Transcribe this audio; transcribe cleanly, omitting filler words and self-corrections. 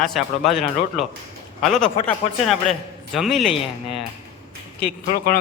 આ છે આપણો બાજરાનો રોટલો. હાલો તો ફટાફટ છે ને આપણે જમી લઈએ ને કંઈક થોડો ઘણો.